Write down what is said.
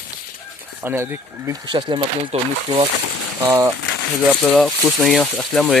आणि अगदी बिनकुशी असल्यामुळे आपल्याला तोडणीस किंवा हे जर आपल्याला कूस नाही असल्यामुळे.